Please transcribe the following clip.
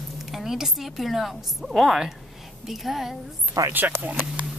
I need to see up your nose. Why? Because. All right, check for me.